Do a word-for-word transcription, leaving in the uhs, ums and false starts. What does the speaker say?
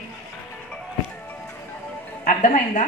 అర్థమైందా?